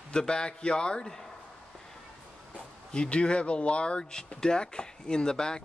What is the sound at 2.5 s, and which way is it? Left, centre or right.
Speech, left.